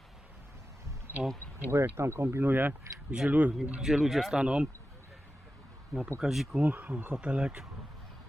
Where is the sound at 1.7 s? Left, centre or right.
Right.